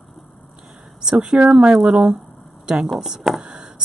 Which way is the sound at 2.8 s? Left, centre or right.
Centre.